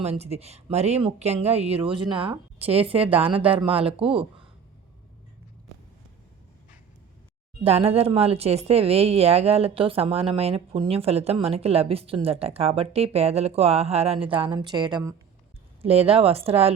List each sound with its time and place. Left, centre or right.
0.0 s speech: right
7.6 s speech: right